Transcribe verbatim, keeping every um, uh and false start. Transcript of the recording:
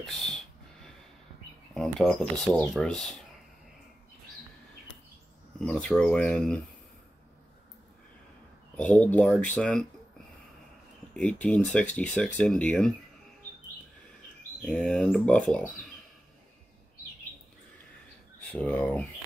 On top of the silvers, I'm going to throw in a hold large cent, eighteen sixty-six Indian, and a buffalo. So.